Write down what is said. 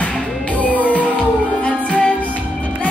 And switch.